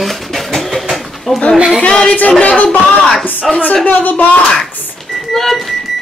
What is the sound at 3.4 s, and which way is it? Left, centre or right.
Speech, centre.